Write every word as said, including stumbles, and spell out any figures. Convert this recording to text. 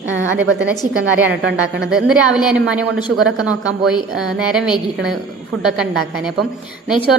അതേപോലെ തന്നെ ചിക്കൻ കറിയാണ് കേട്ടോ ഉണ്ടാക്കുന്നത്. ഇന്ന് രാവിലെ അനുമാനം കൊണ്ട് ഷുഗറൊക്കെ നോക്കാൻ പോയി, നേരം വൈകിക്കണ് ഫുഡൊക്കെ ഉണ്ടാക്കാൻ. അപ്പം നെയ്ച്ചോറ്.